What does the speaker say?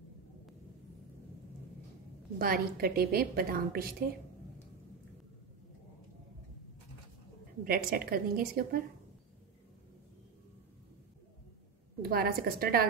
बारीक कटे हुए बादाम पिस्ते, ब्रेड सेट कर देंगे इसके ऊपर। दोबारा से कस्टर्ड डाल।